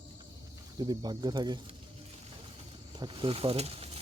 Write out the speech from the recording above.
যদি ভাগ্যে থাকে থাকতেও পারে।